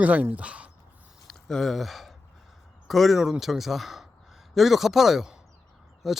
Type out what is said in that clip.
정상입니다. 거린오름 정상. 여기도 가파라요.